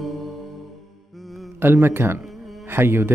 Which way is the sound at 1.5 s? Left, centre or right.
Right.